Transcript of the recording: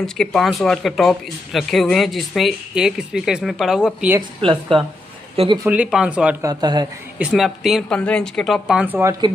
Inch के 500 वाट के top रखे हुए हैं, जिसमें एक स्पीकर इसमें पड़ा हुआ PX plus का, जो कि फुल्ली 500 वाट का आता है। इसमें आप तीन 15 इंच के टॉप 500 वाट के।